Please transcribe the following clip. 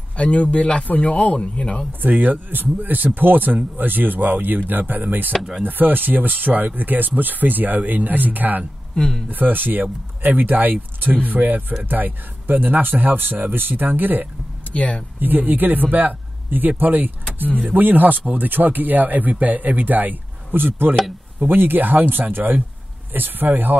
And you'll be left on your own. It's important, as you as well, you know better than me, Sandro. In the first year of a stroke, to get as much physio in as you can. The first year, every day, 2, 3 hours a day. But in the National Health Service, you don't get it. You get it for about, you get probably, when you're in hospital, they try to get you out every day, which is brilliant. But when you get home, Sandro, it's very hard.